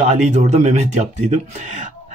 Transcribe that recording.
Ali'yi de orada Mehmet yaptıydım.